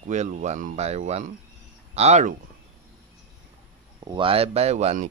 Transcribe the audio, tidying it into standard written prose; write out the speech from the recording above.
Equal 1 by 1 আৰু y by 1।